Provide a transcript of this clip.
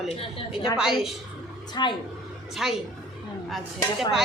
এটা পায়েস। ছাই। ছাই। আচ্ছা, এটা।